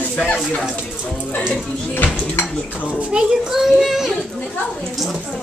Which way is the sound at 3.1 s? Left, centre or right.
Centre.